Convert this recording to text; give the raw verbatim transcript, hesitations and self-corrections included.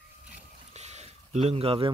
Lângă avem